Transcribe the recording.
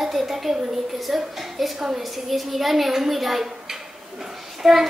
Teta, que bonic que soc, és com si estigués mirant en un mirall. Doncs.